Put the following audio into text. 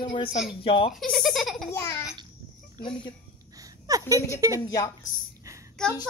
Wear some yocks. Yeah. Let me get them yocks. Go.